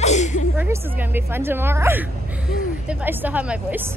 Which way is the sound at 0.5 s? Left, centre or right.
Centre.